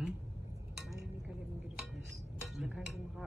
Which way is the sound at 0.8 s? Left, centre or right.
Centre.